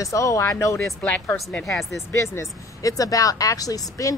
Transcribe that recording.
Oh, I know this black person that has this business. It's about actually spending.